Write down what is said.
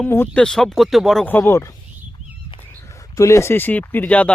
মুহূর্তে সব করতে বড় খবর, চলে এসেছি পীরজাদা।